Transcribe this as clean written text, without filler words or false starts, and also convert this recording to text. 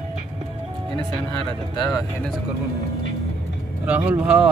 एने से अन्हार आ जाता, एने से करबो। राहुल भाई।